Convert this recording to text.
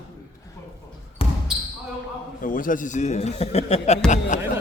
야, 원샷이지.